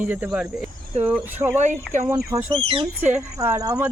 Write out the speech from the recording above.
যেতে পারবে। তো সবাই কেমন ফসল তুলছে আর আমাদের।